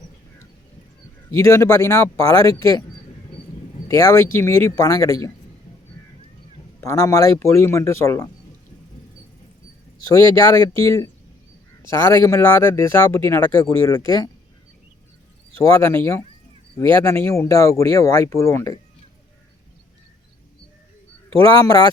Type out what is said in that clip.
இது வந்து பார்த்திங்கன்னா பலருக்கு தேவைக்கு மீறி பணம் கிடைக்கும். பணமழை பொழியும் என்று சொல்லலாம். சுய ஜாதகத்தில் சாதகமில்லாத திசாபுத்தி நடக்கக்கூடியவர்களுக்கு சோதனையும் வேதனையும் உண்டாகக்கூடிய வாய்ப்புகளும் உண்டு. துலாம்.